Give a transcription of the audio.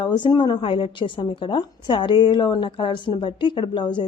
బ్లౌజ్ని మనం హైలైట్ చేసాం. ఇక్కడ శారీలో ఉన్న కలర్స్ని బట్టి ఇక్కడ బ్లౌజ్.